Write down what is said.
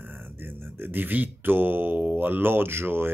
di vitto, alloggio.